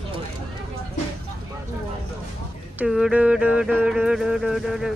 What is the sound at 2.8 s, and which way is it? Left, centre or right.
Speech, centre.